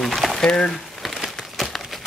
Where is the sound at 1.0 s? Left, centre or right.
Centre.